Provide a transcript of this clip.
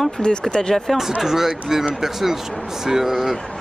De ce que tu as déjà fait? C'est toujours avec les mêmes personnes, c'est.